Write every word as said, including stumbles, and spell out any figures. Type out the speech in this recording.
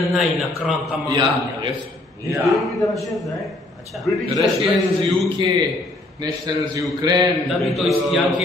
नहीं ना क्रांता। Yeah, yes. He's dealing with the Russians, right? अच्छा। British Russians, U K nationals, Ukraine. तभी तो इस यहाँ।